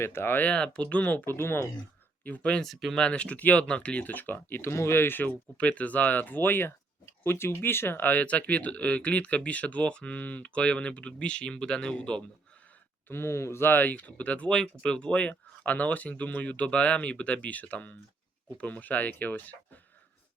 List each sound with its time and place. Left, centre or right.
0.0 s speech: left
0.5 s speech: left
1.3 s speech: left
2.2 s speech: left
2.6 s speech: centre
3.0 s speech: left
4.7 s speech: left
5.3 s speech: left
8.2 s speech: left
13.1 s speech: left
14.5 s speech: centre; by 19.8 s left